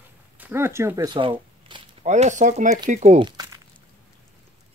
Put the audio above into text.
Prontinho, pessoal. Olha só como é que ficou.